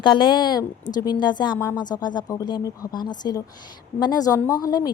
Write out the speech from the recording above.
সোনকালে জুবিন দা যে আমাৰ মাজৰ পৰা যাব বুলি আমি ভবা নাছিলোঁ। মানে জন্ম হ'লে।